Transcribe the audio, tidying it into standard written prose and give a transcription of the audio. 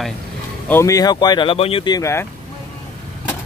Ổ mì heo quay đó là bao nhiêu tiền rồi?